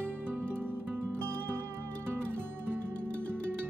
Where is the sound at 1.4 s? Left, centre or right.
Right.